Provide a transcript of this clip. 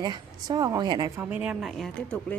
Nha. Shop Hoàng Hiển Hải Phòng bên em lại tiếp tục lên.